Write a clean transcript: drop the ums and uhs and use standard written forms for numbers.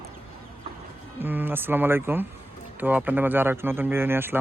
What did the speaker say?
আসসালামু আলাইকুম। তো আপনাদের মাঝে আর একটা নতুন ভিডিও নিয়ে আসলাম।